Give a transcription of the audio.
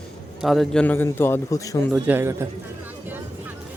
তাদের জন্য কিন্তু অদ্ভুত সুন্দর জায়গাটা।